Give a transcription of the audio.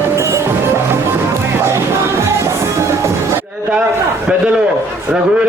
పెద్దలు రఘువీర.